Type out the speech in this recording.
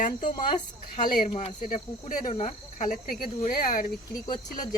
জ্যান্ত মাছ, খালের মাছ, এটা পুকুরেরও না, খালের থেকে ধরে আর বিক্রি করছিল।